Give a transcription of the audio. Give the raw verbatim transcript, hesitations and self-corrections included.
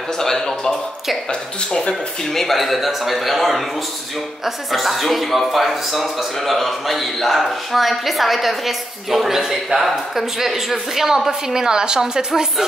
Ça, ça va aller de l'autre bord. Ok. Parce que tout ce qu'on fait pour filmer va aller dedans. Ça va être vraiment un nouveau studio. Ah, ça, c'est parfait. Un studio qui va faire du sens parce que là, le rangement, il est large. Ouais, et puis là, ça va être un vrai studio. Là. Puis on peut Mettre les tables. Comme je veux, je veux vraiment pas filmer dans la chambre cette fois-ci.